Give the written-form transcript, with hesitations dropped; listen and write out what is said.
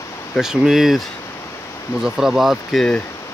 कश्मीर मुज़फ़्फ़राबाद के।